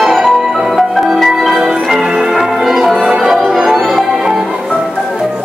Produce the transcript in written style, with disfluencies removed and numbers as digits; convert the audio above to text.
(no speech)